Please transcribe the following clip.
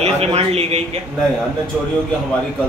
Police remand ली गई क्या? नहीं, अन्य चोरियों की हमारी कल।